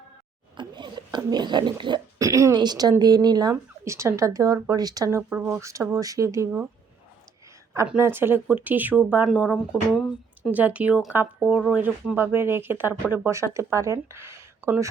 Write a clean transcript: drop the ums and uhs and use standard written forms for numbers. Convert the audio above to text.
আমি এখানে একটা স্ট্যান্ড দিয়ে নিলাম। স্ট্যান্ডটা দেওয়ার পর স্ট্যান্ডের উপর বক্সটা বসিয়ে দিব। আপনার ছেলে টিস্যু বা নরম কোনো জাতীয় কাপড় এরকমভাবে রেখে তারপরে বসাতে পারেন, কোনো।